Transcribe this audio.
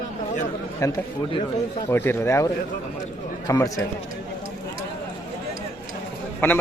ఎంత? 1.20. ఎవరు? కమ్మర్ side. Phone number.